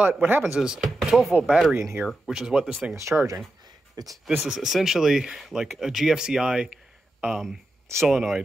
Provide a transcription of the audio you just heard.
But what happens is a 12-volt battery in here, which is what this thing is charging, this is essentially like a GFCI solenoid.